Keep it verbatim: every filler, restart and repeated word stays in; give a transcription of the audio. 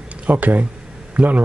Okay, nothing.